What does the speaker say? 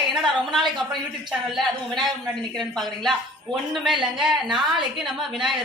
என்னடா ரொம்ப நாளைக்கு அப்புறம் யூடியூப் சேனல்ல அதுவும் விநாயகர் முன்னாடி நிக்கிறேன்னு பாக்குறீங்களா? ஒண்ணுமே இல்லைங்க. நாளைக்கு நம்ம விநாயகர்.